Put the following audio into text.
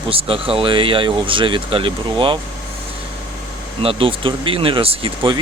Пусках, але я його вже відкалібрував. Надув турбіни, розхід повітря.